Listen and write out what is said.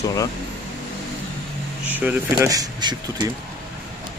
Sonra şöyle flash ışık tutayım.